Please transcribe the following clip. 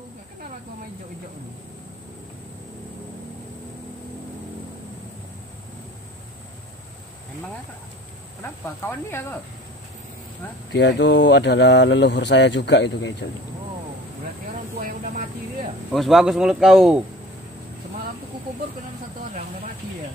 Nggak kenal aku sama Ijo-Ijo ini. Emang apa? Kenapa? Kawan dia kok? Hah? Dia itu adalah leluhur saya juga itu kayak Ijo. Oh, berarti orang tua yang udah mati dia. Bagus-bagus mulut kau. Semalam tuh kukubur kena satu orang udah mati ya.